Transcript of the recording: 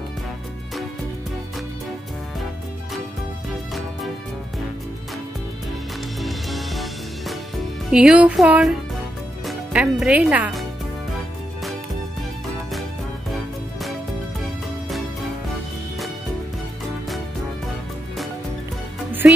U for umbrella. V.